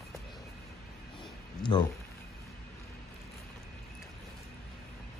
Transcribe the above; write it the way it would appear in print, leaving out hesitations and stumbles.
No.